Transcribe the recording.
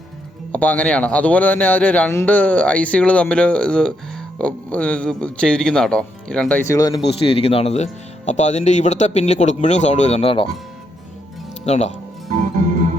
അപ്പോൾ അങ്ങനെയാണ്. അതുപോലെ തന്നെ അതിൽ രണ്ട് ICകൾ തമ്മിൽ ഇത് ചെയ്തിരിക്കുന്ന കേട്ടോ. ഈ രണ്ട് ICകൾ തന്നെ ബൂസ്റ്റ് ചെയ്തിരിക്കുന്നതാണിത്. അപ്പോൾ അതിന്റെ ഇവിടുത്തെ പിന്നിൽ കൊടുക്കുമ്പോഴും സൗണ്ട് വരുന്നുണ്ട് കേട്ടോ. ഇതുണ്ടോ?